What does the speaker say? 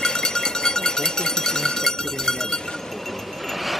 根本的なスタッフになると。